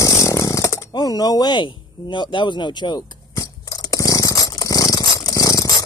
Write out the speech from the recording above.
Oh, no way. No, that was no choke.